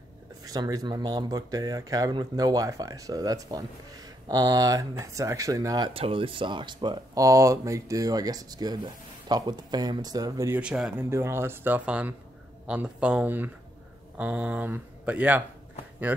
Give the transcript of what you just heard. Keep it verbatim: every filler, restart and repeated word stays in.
For some reason, my mom booked a, a cabin with no Wi-Fi, so that's fun. Uh, it's actually not totally sucks, but I'll make do. I guess it's good to talk with the fam instead of video chatting and doing all that stuff on, on the phone. Um, but yeah, you know,